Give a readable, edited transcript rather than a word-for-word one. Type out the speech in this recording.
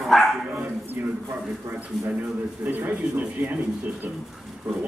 You know, Department of Corrections, I know that. They tried using a jamming system for a while.